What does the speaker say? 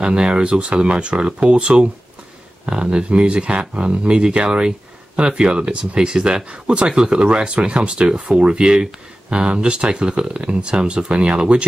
And there is also the Motorola portal, and there's music app and media gallery, and a few other bits and pieces there. We'll take a look at the rest when it comes to a full review. Just take a look at in terms of any other widgets.